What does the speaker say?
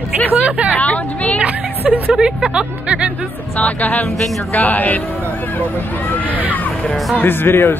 Include her. Found me? Since we found her in this. It's not like I haven't been your guide. This video is